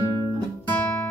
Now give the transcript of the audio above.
(no speech)